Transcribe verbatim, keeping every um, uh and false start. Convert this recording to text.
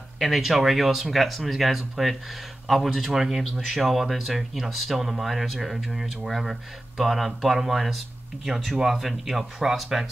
N H L regulars. Some guys, some of these guys have played upwards of two hundred games on the show. Others are, you know, still in the minors or, or juniors or wherever. But um, bottom line is, you know, too often, you know, prospects.